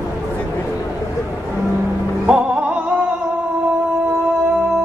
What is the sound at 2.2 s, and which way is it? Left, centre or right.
Music, centre.